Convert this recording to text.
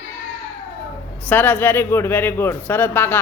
સરસ, very good, very good, સરસ પાકા.